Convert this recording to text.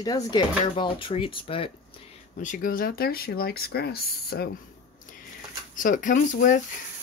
She does get hairball treats, but when she goes out there, she likes grass. So it comes with